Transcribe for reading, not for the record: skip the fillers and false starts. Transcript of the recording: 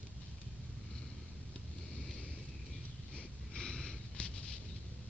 (no speech)